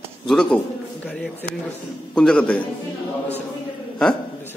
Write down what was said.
জোরে কও। গাড়ি অ্যাক্সিডেন্ট করছে। কোন জায়গাতে? হ্যাঁ।